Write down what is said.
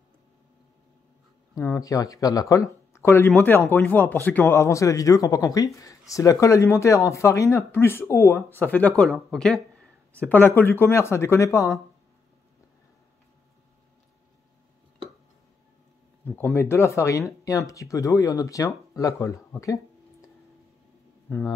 Ok, on récupère de la colle. Colle alimentaire, encore une fois, hein, pour ceux qui ont avancé la vidéo, qui n'ont pas compris, c'est la colle alimentaire en farine plus eau, hein, ça fait de la colle, hein, ok? C'est pas la colle du commerce, hein, déconnez pas. Hein. Donc on met de la farine et un petit peu d'eau et on obtient la colle, ok?